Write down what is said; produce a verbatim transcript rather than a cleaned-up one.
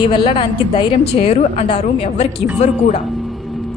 వెళ్ళడానికి ధైర్యం చేయరు. అండ్ ఆ రూమ్ ఎవరికి ఇవ్వరు కూడా.